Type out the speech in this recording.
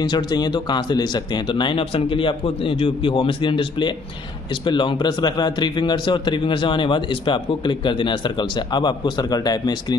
Screenshot चाहिए तो कहाँ से ले सकते हैं। तो 9 ऑप्शन के लिए आपको जो आपकी home screen display है इस पर लॉन्ग प्रेस रखना है 3 फिंगर से, और 3 फिंगर से आने के बाद इस पर आपको क्लिक कर देना है सर्कल से। अब आपको सर्कल टाइप में स्क्रीन।